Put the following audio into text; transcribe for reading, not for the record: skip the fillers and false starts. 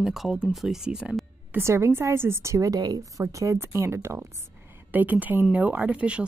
The cold and flu season. The serving size is 2 a day for kids and adults. They contain no artificial